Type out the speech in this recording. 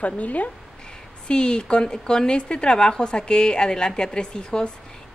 Familia? Sí, con este trabajo saqué adelante a tres hijos.